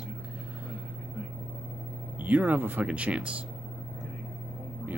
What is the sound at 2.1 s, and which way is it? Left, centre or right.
Speech, centre.